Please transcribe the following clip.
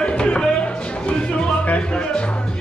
Okay.